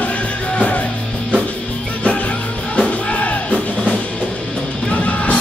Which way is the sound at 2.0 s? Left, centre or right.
Left.